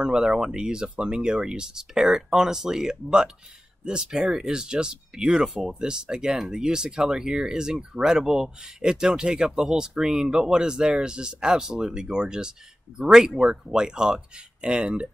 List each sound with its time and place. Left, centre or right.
0.0 s speech: centre